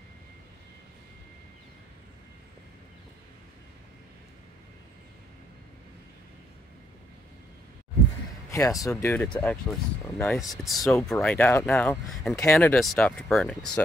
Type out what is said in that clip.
Yeah, so dude, it's actually so nice. It's so bright out now, and Canada stopped burning, so.